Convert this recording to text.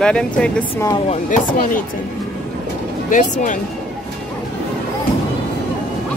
Let him take the small one. This one, Ethan. This one.